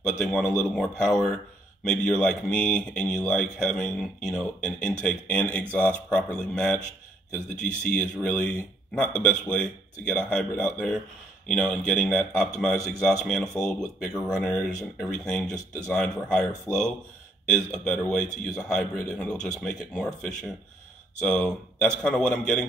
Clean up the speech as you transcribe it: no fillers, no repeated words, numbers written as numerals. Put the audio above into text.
but they want a little more power. Maybe you're like me and you like having, you know, an intake and exhaust properly matched, because the GC is really not the best way to get a hybrid out there, you know, and getting that optimized exhaust manifold with bigger runners and everything just designed for higher flow is a better way to use a hybrid, and it'll just make it more efficient. So that's kind of what I'm getting.